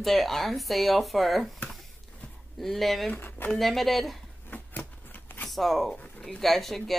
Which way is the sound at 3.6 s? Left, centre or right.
Centre.